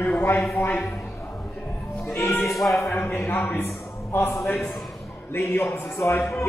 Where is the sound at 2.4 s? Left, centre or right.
Centre.